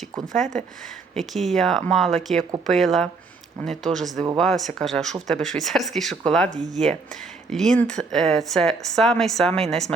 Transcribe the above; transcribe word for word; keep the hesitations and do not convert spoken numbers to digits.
Ті конфети, які я мала, які я купила. Вони теж здивувалися, каже, а що в тебе швейцарський шоколад є? Лінд – це самий-самий найсмачніший.